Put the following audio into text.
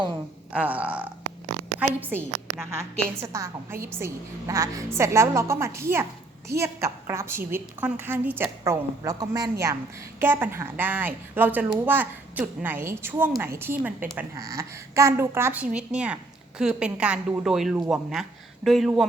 ไพ่24นะคะ เกณฑ์ชะตาของไพ่24นะคะ เสร็จแล้วเราก็มาเทียบกับกราฟชีวิตค่อนข้างที่จะตรง แล้วก็แม่นยำแก้ปัญหาได้ เราจะรู้ว่าจุดไหนช่วงไหนที่มันเป็นปัญหา การดูกราฟชีวิตเนี่ยคือเป็นการดูโดยรวมนะ โดยรวม